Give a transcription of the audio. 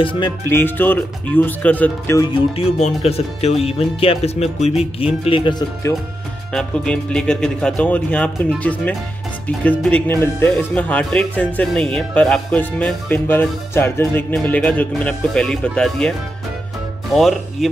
इसमें play store use कर सकते हो, यूट्यूब ऑन कर सकते हो, इवन कि आप इसमें कोई भी गेम प्ले कर सकते हो। मैं आपको गेम प्ले करके दिखाता हूँ। और यहाँ आपको नीचे इसमें स्पीकर्स भी देखने मिलते हैं। इसमें heart rate sensor नहीं है, पर आपको इसमें पिन वाला चार्जर देखने मिलेगा, जो कि मैंने आपको पहले ही बता दिया है। और ये